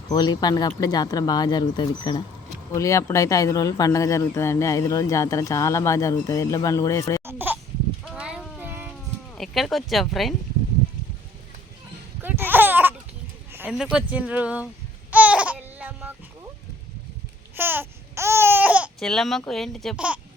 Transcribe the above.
హోలీ పండుగ అప్పుడే జాతర బాగా జరుగుతుంది ఇక్కడ. హోలీ అప్పుడైతే 5 రోజులు పండుగ జరుగుతుంది అండి. 5 రోజులు జాతర చాలా బాగా జరుగుతుంది. ఎడ్ల బండ్లు కూడా. ఎక్కడికి వచ్చావు ఫ్రెండ్? ఎందుకు వచ్చిండ్రు? చెల్లమ్మకు ఏంటి చెప్పు.